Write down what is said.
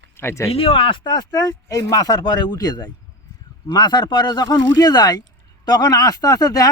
আচ্ছা। দিলেও আস্তে আস্তে এই মাছার পরে উঠে যায়। মাছার পরে যখন উঠে যায় তখন আস্তে আস্তে দেখা।